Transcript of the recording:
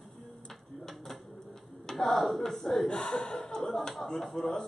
Yeah, I was gonna say. Well, it's good for us.